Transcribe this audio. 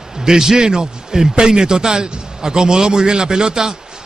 De lleno, en peine total, acomodó muy bien la pelota.